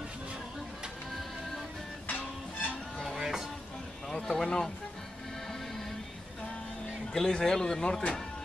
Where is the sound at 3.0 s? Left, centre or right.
Centre.